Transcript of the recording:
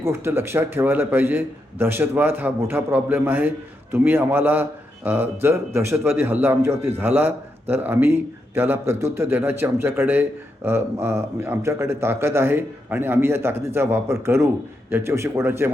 गोष्ट लक्षात ठेवायला पाहिजे, दहशतवाद हा मोठा प्रॉब्लेम आहे. तुम्ही आम्हाला जर दहशतवादी हल्ला आमच्यावरती झाला तर आम्ही त्याला प्रत्युत्तर देण्याची आमच्याकडे ताकद आहे आणि आम्ही या ताकदीचा वापर करू. याच्याविषयी कोणाचे.